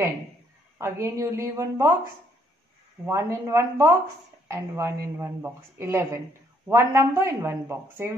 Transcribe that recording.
10. Again you leave one box, 1 in one box and 1 in one box. 11. One number in one box. Same.